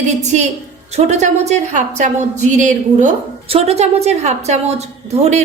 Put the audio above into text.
দিচ্ছি ছোট চামচের হাফ চামচ জিরের গুঁড়ো, ছোট চামচের হাফ চামচ ধনে।